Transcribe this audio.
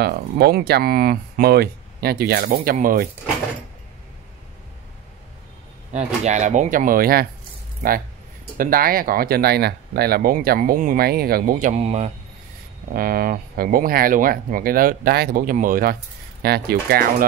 410 nha, chiều dài là 410 nha, chiều dài là 410 ha. Đây, tính đáy còn ở trên đây nè, đây là 440 mấy, gần 400, gần 42 luôn á, nhưng mà cái đáy thì 410 thôi nha. Chiều cao lên.